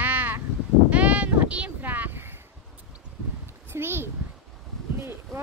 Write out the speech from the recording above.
Nog één vraag. Twee. Nee.